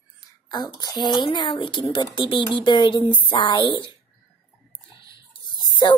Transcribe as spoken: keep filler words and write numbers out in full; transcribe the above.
Okay, now we can put the baby bird inside. So